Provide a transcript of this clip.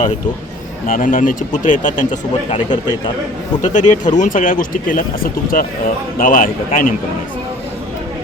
येतो, नारायण राणेचे पुत्र येतात, त्यांच्यासोबत कार्यकर्ते येतात. कुठंतरी हे ठरवून सगळ्या गोष्टी केल्यात असं तुमचा दावा आहे का? काय नेमकं म्हणायचं?